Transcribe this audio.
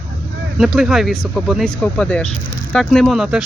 Не плигай високо, бо низько впадеш. Так не можна, те.